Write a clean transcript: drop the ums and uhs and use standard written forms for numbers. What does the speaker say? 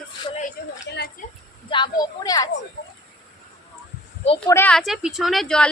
এই যে হোটেল আছে, যাবো, ওপরে আছে, ওপরে আছে, পিছনে জল।